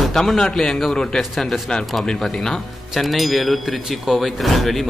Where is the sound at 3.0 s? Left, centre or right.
Centre.